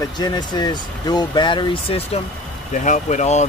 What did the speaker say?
The Genesis dual battery system to help with all